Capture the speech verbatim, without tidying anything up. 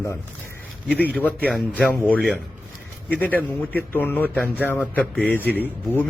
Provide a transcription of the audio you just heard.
ഇത് ഇരുപത്തി അഞ്ചാം വോള്യാണ്. ഇതിന്റെ നൂറ്റി തൊണ്ണൂറ്റഞ്ചാമത്തെ പേജിൽ ഭൂമി.